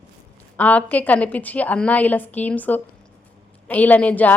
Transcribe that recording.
ఆ అక్కే కనిపించి, అన్న ఇలా స్కీమ్స్ ఇలా నేను.